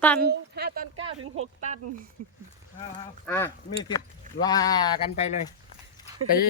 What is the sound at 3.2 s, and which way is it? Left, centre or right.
Speech, centre.